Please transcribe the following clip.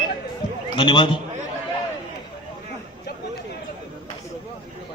धन्यवाद.